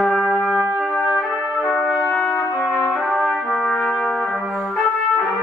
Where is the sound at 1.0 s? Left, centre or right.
Centre.